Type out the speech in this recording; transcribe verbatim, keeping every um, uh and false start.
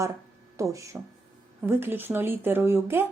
Тощо. Виключно літерою Ґ.